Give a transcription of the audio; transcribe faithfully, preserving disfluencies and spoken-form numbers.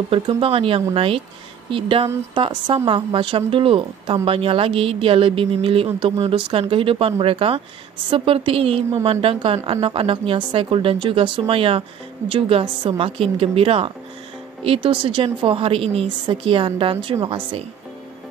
Perkembangan yang menaik dan tak sama macam dulu. Tambahnya lagi, dia lebih memilih untuk meneruskan kehidupan mereka seperti ini memandangkan anak-anaknya Saikul dan juga Sumaya juga semakin gembira. Itu saja info hari ini. Sekian dan terima kasih.